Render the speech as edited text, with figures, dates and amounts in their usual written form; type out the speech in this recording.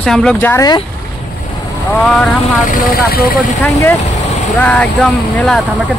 से हम लोग जा रहे हैं और हम आप लोगों को दिखाएंगे पूरा एकदम मेला धमाके।